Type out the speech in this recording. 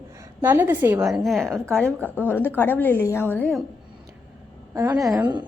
நல்லது செய்வாருங்க. அவர் வந்து கடவுள் இல்லையா அவர். அதனால்.